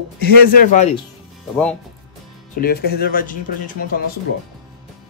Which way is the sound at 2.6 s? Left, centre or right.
Left.